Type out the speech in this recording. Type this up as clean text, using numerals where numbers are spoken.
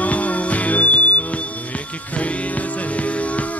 Make you crazy.